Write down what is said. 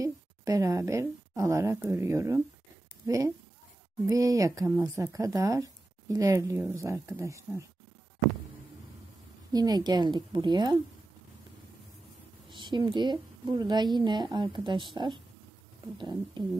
Beraber alarak örüyorum ve V yakamıza kadar ilerliyoruz arkadaşlar. Yine geldik buraya. Şimdi burada yine arkadaşlar buradan.